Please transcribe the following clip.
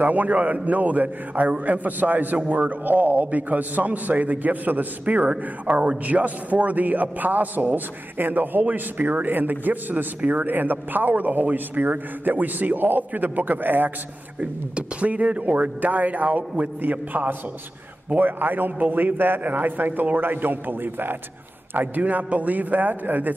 I want you to know that I emphasize the word all because some say the gifts of the Spirit are just for the apostles, and the Holy Spirit and the gifts of the Spirit and the power of the Holy Spirit that we see all through the book of Acts depleted or died out with the apostles. Boy, I don't believe that, and I thank the Lord I don't believe that. I do not believe that.